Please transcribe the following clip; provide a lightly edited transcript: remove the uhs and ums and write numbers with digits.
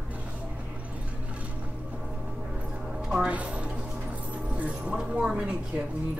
Alright, there's one more mini kit we need.